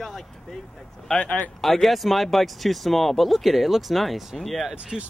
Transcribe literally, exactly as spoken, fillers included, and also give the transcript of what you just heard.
I, I, I guess my bike's too small, but look at it. It looks nice. You know? Yeah, it's too